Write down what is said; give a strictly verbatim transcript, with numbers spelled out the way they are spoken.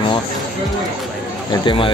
El tema de